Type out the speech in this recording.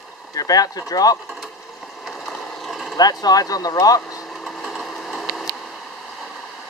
You're about to drop. That side's on the rocks.